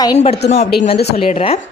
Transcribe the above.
பயன்படுத்தணும் அப்படின்னு வந்து சொல்லிடுறேன்.